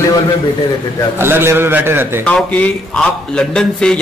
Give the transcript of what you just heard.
Level में बैठे रहते थे, अलग लेवल में बैठे रहते हैं। कि आप लंदन से।